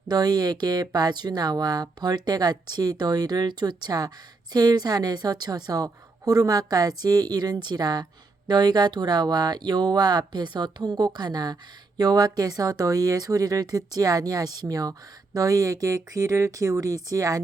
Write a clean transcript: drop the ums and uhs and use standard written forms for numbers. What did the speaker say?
너희에게 마주 나와 벌떼같이 너희를 쫓아 세일산에서 쳐서 호르마까지 이른지라. 너희가 돌아와 여호와 앞에서 통곡하나 여호와께서 너희의 소리를 듣지 아니하시며 너희에게 귀를 기울이지.